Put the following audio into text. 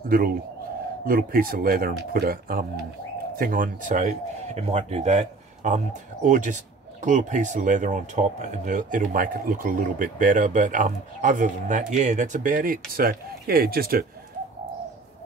Little piece of leather and put a thing on, so it might do that. Or just glue a piece of leather on top and it'll make it look a little bit better. But other than that, yeah, that's about it. So yeah, just a